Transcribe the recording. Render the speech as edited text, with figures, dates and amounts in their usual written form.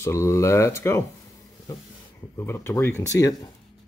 So let's go. Move it up to where you can see it.